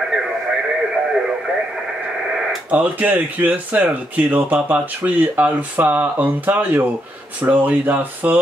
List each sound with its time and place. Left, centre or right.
2.7 s speech: centre